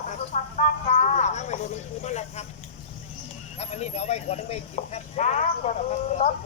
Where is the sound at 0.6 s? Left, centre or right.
Left.